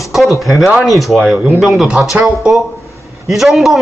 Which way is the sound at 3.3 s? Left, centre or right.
Centre.